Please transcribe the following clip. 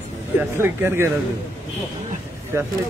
Shashlik kan. Shashlik.